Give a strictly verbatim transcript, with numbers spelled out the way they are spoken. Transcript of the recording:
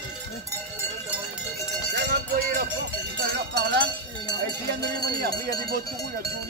Sans employer la force, juste en leur parlant, essayant de les venir. Après, il y a des bottes roues, il y a toujours.